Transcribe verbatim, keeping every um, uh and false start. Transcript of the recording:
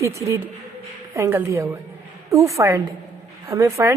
Three angle दिया हुआ है। टू फाइंड, हमें फाइंड।